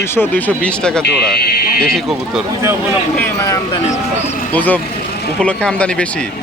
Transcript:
200-220 টাকা জোড়া দেশি কবুতর। পূজা উপলক্ষে আমদানি বেশি।